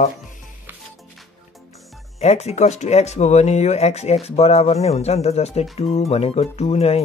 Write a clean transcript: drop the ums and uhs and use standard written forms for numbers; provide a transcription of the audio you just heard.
X equals to x भयो भने यो x x बराबर नै हुन्छ नि त। जस्तै 2 भनेको 2 नै।